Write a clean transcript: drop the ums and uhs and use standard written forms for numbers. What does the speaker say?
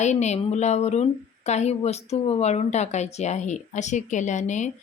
आईने मुलावरून काही वस्तू ओवाळून टाकायची आहे. असे केल्याने.